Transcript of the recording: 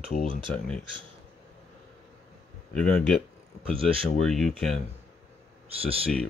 Tools and techniques. You're going to get position where you can succeed,